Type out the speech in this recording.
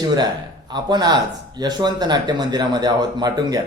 शिवराय. आपण आज यशवंत नाट्य मंदिरामध्ये आहोत माटुंग्यात.